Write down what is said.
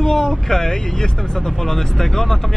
Było ok, jestem zadowolony z tego, natomiast